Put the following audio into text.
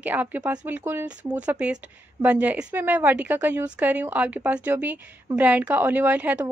कि आपके पास बिल्कुल स्मूथ सा पेस्ट बन जाए। इसमें मैं वाटिका का यूज़ कर रही हूँ, आपके पास जो भी ब्रांड का ऑलिव ऑयल है तो वो।